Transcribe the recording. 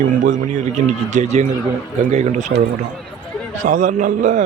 9 மணி வரைக்கும் இன்றைக்கி ஜெயஜெயன்னு இருக்கும் கங்கை கொண்ட சோழபுரம். சாதாரண நாளில்.